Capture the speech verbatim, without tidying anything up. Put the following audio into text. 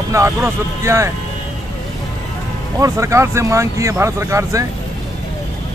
अपना आक्रोश व्यक्त किया है और सरकार से मांग की है, भारत सरकार से।